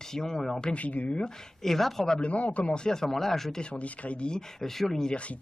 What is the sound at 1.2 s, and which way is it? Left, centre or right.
Speech, centre.